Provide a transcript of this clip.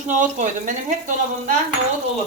Nohut koydum. Benim hep dolabımda nohut olur.